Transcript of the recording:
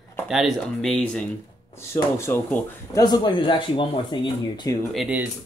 That is amazing. So, so cool. It does look like there's actually one more thing in here, too. It is